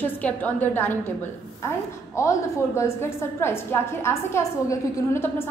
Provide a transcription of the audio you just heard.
Kept on their dining table and all the four girls get surprised कि आखिर ऐसा कैसे हो गया, क्योंकि उन्होंने तो अपने।